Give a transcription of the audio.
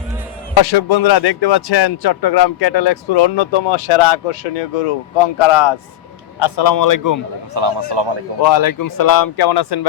দর্শক বন্ধুরা, দেখতে পাচ্ছেন চট্টগ্রাম ক্যাটেল এক্সপোর অন্যতম সেরা আকর্ষণীয় গরু কঙ্কারাজ। আসসালামু আলাইকুম। সালাম, আসসালামু আলাইকুম। ওয়ালাইকুম সালাম, কেমন আছেন?